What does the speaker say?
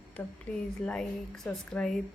ତ please like, subscribe.